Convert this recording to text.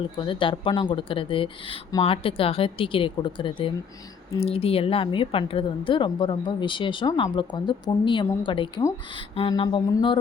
வந்து தர்ப்பணம் கொடுக்கறது, மாட்டுக்கு அகத்திக்கீரை கொடுக்கறது, இது எல்லாமே பண்ணுறது வந்து ரொம்ப ரொம்ப விசேஷம். நம்மளுக்கு வந்து புண்ணியமும் கிடைக்கும். நம்ம முன்னோர்.